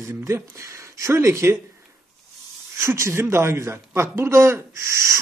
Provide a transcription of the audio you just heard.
Çizimdi. Şöyle ki şu çizim daha güzel. Bak burada şu.